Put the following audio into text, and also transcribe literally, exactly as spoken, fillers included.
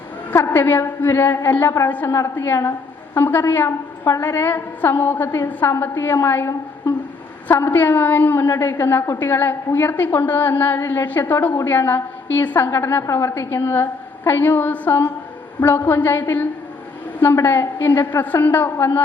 കർത്തവ്യം ഇവർ എല്ലാ പ്രാവശ്യവും നടത്തുകയാണ്. നമുക്കറിയാം, വളരെ സമൂഹത്തിൽ സാമ്പത്തികമായും ഉം, സാമ്പത്തികമായും മുന്നോട്ട് നിൽക്കുന്ന കുട്ടികളെ ഉയർത്തിക്കൊണ്ട് എന്ന ഒരു ലക്ഷ്യത്തോടു കൂടിയാണ് ഈ സംഘടന പ്രവർത്തിക്കുന്നത്. കഴിഞ്ഞ ദിവസം ബ്ലോക്ക് പഞ്ചായത്തിൽ നമ്മുടെ എന്റെ പ്രസിഡന്റ് വന്ന.